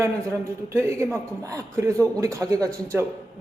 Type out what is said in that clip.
하는 사람들도 되게 많고 막 그래서 우리 가게가 진짜.